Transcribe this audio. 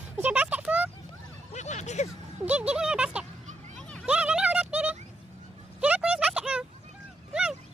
Is your basket full? Not yet. Give me your basket. Yeah, let me hold it, baby. Fill up Kuya's basket now. Come on.